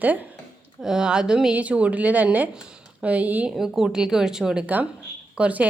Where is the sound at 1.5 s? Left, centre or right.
Right.